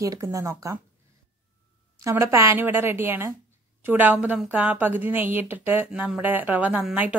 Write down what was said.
എടുക്കുന്നത് നോക്കാം. നമ്മുടെ പാൻ ഇവിടെ റെഡിയാണ്. ചൂടാവുമ്പോൾ നമുക്ക് ആ പകുതി നെയ്യിട്ടിട്ട് നമ്മുടെ റവ നന്നായിട്ട്